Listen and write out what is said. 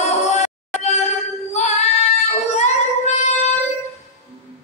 أكبر، الله أكبر.